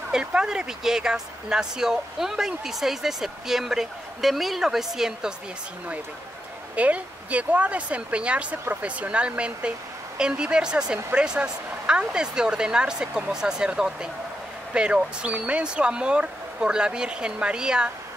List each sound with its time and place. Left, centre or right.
0.1 s speech: centre
6.7 s speech: right